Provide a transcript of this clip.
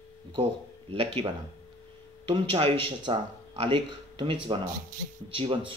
Go lucky बना. तुमच्या आयुष्याचा आलेख तुम्हीच बनवा. जीवन.